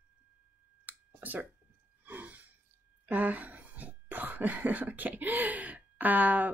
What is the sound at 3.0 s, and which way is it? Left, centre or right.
Speech, right.